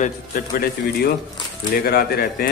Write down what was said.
चटपटे सी video लेकर आते रहते हैं।